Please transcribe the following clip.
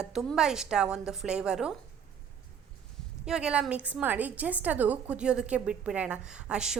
ತುಂಬ ಇಷ್ಟ ಒಂದು ಫ್ಲೇವರು. ಇವಾಗೆಲ್ಲ ಮಿಕ್ಸ್ ಮಾಡಿ ಜಸ್ಟ್ ಅದು ಕುದಿಯೋದಕ್ಕೆ ಬಿಟ್ಬಿಡೋಣ. ಆ.